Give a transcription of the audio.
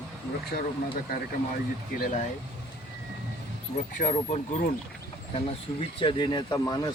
वृक्षारोपणाचा कार्यक्रम आयोजित केलेला आहे. वृक्षारोपण करून त्यांना शुभेच्छा देण्याचा मानस.